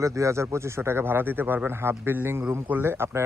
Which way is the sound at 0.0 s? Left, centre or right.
Right.